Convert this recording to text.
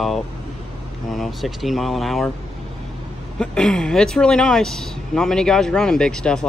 I don't know, 16 mile an hour. It's really nice. Not many guys are running big stuff.